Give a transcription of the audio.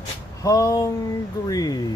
Hungry.